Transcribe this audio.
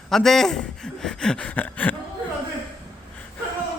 안 돼.